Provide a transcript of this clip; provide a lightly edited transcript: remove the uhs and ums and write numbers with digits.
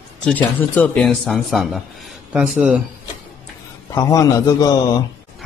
之前是这边闪闪的，但是他换了这个。